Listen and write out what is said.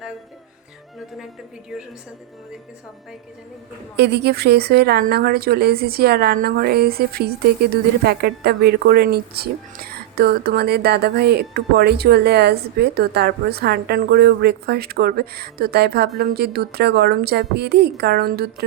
লাগবে। নতুন একটা ভিডিওর সাথে তোমাদেরকে সবাইকে জানাই গুড। এদিকে ফ্রেশ হয়ে রান্নাঘরে চলে এসেছি, আর রান্নাঘরে এসে ফ্রিজ থেকে দুধের প্যাকেটটা বের করে নিচ্ছি। তো তোমাদের দাদাভাই একটু পরেই চলে আসবে, তো তারপর স্নান টান করেও ব্রেকফাস্ট করবে। তো তাই ভাবলাম যে দুধটা গরম চাপিয়ে দিই, কারণ দুধটা